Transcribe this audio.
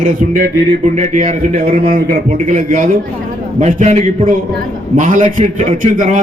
కాంగ్రెస్ ఉండే, టీడీపీ ఉండే, టీఆర్ఎస్ ఉండే, ఎవరు మనం ఇక్కడ పొలిటికల్ కాదు. బస్ స్టాండ్కి ఇప్పుడు మహాలక్ష్మి వచ్చిన తర్వాత.